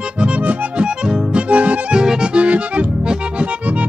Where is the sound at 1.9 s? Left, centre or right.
Centre.